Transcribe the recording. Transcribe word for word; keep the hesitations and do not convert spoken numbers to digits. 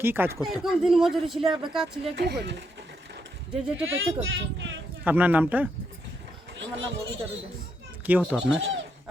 কি কাজ করতো? এরকম দিন মজুরি ছিল, বেকার ছিল, কি করবে, যে যেটা পেতে করতো। আপনার নামটা? আমার নাম ববিতা রুদাস। কি হতো আপনার?